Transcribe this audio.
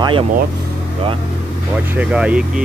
Maia Motos, tá? Pode chegar aí que